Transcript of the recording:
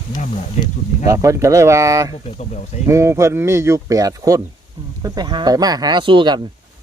งามล่ะเลขชุดนี้งาม แต่เพิ่นก็เลยว่า บ่เปลี่ยนต้องไปเอาใส่ หมู่เพิ่นมีอยู่แปดคน เพิ่นไปหา ไปมาหาสู้กัน